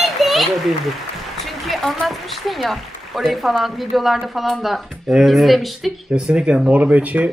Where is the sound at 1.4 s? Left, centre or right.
Centre.